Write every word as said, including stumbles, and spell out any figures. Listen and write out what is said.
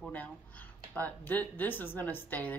Now, but th- this is gonna stay.